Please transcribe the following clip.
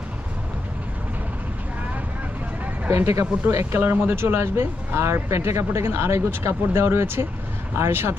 প্যান্টের কাপড়টাও এক কালারের মধ্যে চলে আসবে। আর প্যান্টের কাপড়টা কিন্তু 2.5 গজ কাপড় দেওয়া রয়েছে। আর সাথে